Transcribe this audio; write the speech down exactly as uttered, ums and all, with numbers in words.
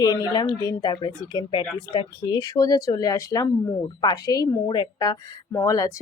খেয়ে নিলাম, দেন তারপরে চিকেন প্যাটিসটা খেয়ে সোজা চলে আসলাম মোড়। পাশেই মোড় একটা মল আছে।